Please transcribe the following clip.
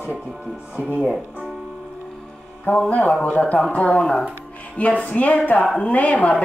Osjetiti svijet. Kao nelagoda tampona, jer svijeta nema.